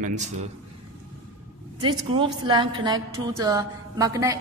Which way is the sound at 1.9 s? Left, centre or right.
Centre.